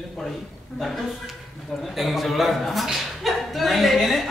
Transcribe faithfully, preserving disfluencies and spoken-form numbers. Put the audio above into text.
Por ahí, datos, internet. En el celular. Ajá. ¿Nadie tiene?